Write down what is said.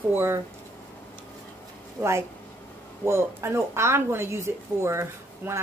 For, like, well, I know I'm going to use it for when